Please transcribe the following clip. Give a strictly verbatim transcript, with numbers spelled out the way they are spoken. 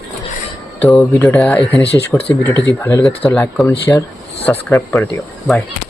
তো ভিডিওটা এখানে শেষ করছি। ভিডিওটা যদি ভালো লাগে তো like, comment, share, subscribe করে দিও। বাই।